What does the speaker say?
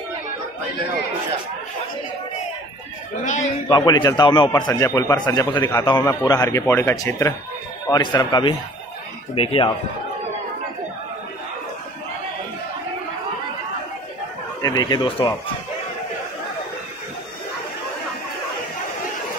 तो आपको ले चलता हूँ मैं ऊपर संजय पुल पर। संजय पुल से दिखाता हूँ मैं पूरा हर की पौड़ी का क्षेत्र और इस तरफ का भी। तो देखिए आप, ये देखिए दोस्तों आप।